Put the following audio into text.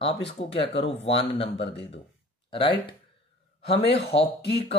आप इसको क्या करो, 1 नंबर दे दो, राइट। हमें हॉकी।